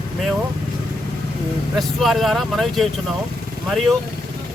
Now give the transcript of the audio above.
మేము ప్రెస్ వారి ద్వారా మనవి చేస్తున్నాము. మరియు.